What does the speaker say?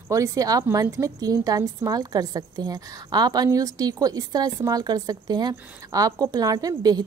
और इसे आप मंथ में 3 टाइम इस्तेमाल कर सकते हैं। आप अनयूज़ टी को इस तरह इस्तेमाल कर सकते हैं, आपको प्लांट में।